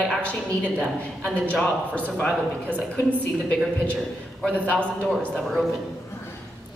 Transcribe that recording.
I actually needed them and the job for survival because I couldn't see the bigger picture or the thousand doors that were open.